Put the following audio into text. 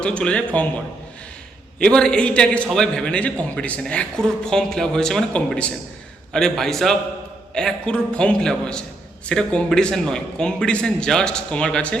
চলে যায়, ফর্ম ভরে। এবার এইটাকে সবাই ভেবে নেয় যে competition, 1 crore form fill up হয়েছে মানে কম্পিটিশান। আরে ভাই সাহেব, 1 crore form fill up হয়েছে সেটা কম্পিটিশান নয়। কম্পিটিশান জাস্ট তোমার কাছে।